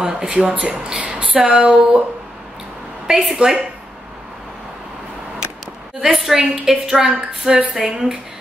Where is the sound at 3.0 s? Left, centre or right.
Centre.